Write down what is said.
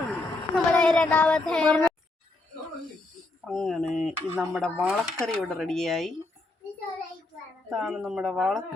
നമ്മുടെ രണ്ടാമത്തെ. അങ്ങനെ നമ്മുടെ വാളക്കറി ഇവിടെ റെഡിയായി. ഇതാണ് നമ്മുടെ വാള.